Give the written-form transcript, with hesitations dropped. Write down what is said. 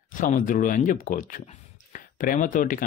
సముద్రుడు అని చెప్పుకోవచ్చు. ప్రేమతోటి.